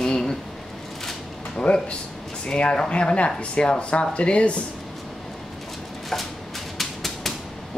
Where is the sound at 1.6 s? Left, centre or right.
Left.